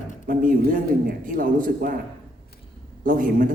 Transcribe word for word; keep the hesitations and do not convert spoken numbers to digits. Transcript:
มันมีอยู่เรื่องหนึ่งเนี่ยที่เรารู้สึกว่า เราเห็นมัน